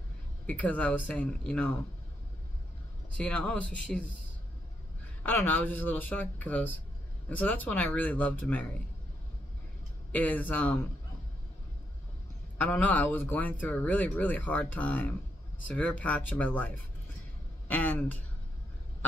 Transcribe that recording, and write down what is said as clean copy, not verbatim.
Because I was saying, you know, so, you know, oh, so she's, I don't know, I was just a little shocked because I was, and so that's when I really loved Mary, is, I don't know, I was going through a really, really hard time, severe patch in my life, and